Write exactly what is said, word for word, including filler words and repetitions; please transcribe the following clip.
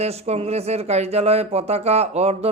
কংগ্রেসের কার্যালয়ে পতাকা অর্ধ।